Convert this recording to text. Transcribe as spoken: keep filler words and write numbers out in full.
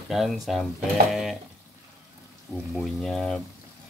Kan sampai bumbunya.